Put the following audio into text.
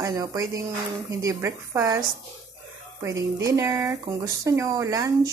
Ano, pwedeng hindi breakfast, pwedeng dinner, kung gusto nyo, lunch.